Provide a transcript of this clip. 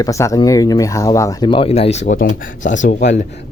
Pa sa akin ngayon yung may hawak. Halimbawa, inayos ko tong sa asukal.